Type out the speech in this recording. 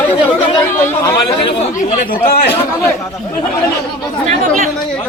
आम्हाला त्याच्यापासून जीवाला धोका आहे.